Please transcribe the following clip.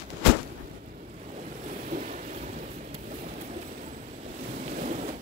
(no speech)